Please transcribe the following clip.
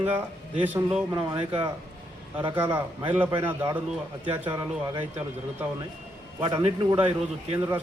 దేశంలో మనం అనేక రకాల మహిళలపైన దాడులు, అత్యాచారాలు, అఘాయిత్యాలు జరుగుతూ ఉన్నాయి. వాటన్నిటిని కూడా ఈరోజు కేంద్ర రాష్ట్ర